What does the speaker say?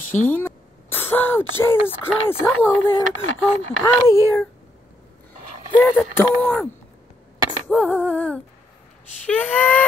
Machine? Oh, Jesus Christ, hello there. I'm out of here. There's a dorm. Shit!